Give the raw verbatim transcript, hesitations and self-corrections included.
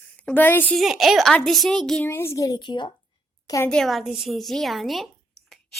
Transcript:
Böyle sizin ev adresine girmeniz gerekiyor. Kendi ev adresinizi yani.